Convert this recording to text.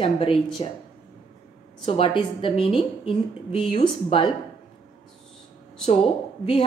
Temperature. So what is the meaning? We use bulb. So we